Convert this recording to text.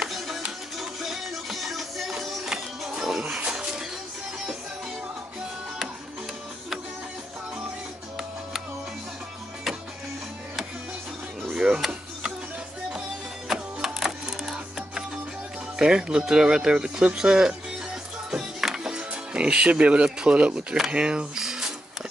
There we go. There, lift it up right there with the clips at. And you should be able to pull it up with your hands.